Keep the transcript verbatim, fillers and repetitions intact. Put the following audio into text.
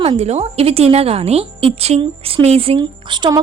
మందిలో ఇవి తినగానే itching, sneezing, stomach.